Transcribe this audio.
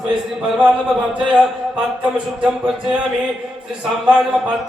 श्री परमानंद भाजय पात्यम शुद्धं परिचयामि। श्री सांबाय नमः।